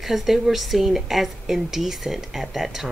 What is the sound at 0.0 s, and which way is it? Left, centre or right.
A woman's voice, centre.